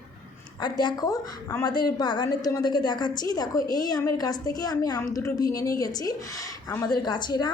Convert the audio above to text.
আর দেখো আমাদের বাগানে তোমাদেরকে দেখাচ্ছি, দেখো এই আমের গাছ থেকে আমি আম দুটো ভেঙে নিয়ে গেছি, আমাদের গাছের আম।